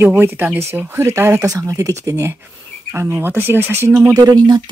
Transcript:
覚えてたんですよ。古田新太さんが出てきてね、私が写真のモデルになって。